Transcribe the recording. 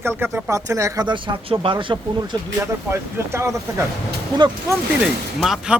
কালকে আপনারা পাচ্ছেন 1700, 1200, 1500, 2000, 3500, 4000 টাকার কোনো কমতি নেই। মাথা।